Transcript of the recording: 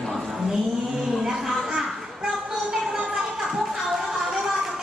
นี่นะคะอ่ะปรบมือเป็นกำลังใจให้กับพวกเขานะคะ ไม่ว่าจะ